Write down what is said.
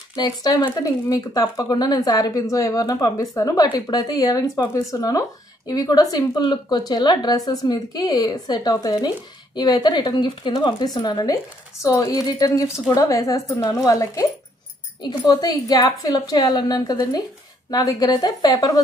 Next time అయితే మీకు తప్పకుండా నేను శారీ పిన్స్ ఎవరైనా పంపిస్తాను. బట్ ఇప్పుడైతే ఇయర్ రింగ్స్ పంపిస్తున్నాను. ఇవి కూడా సింపుల్ లుక్ వచ్చేలా డ్రెస్సెస్ మీదకి సెట్ అవుతాయని ఇవైతే రిటర్న్ గిఫ్ట్ కింద పంపిస్తున్నానండి. సో ఈ రిటర్న్ గిఫ్ట్స్ కూడా వేసేస్తున్నాను వాళ్ళకి. ఇకపోతే ఈ gap fill up చేయాలన్నాను కదండి, నా దగ్గర అయితే పేపర్.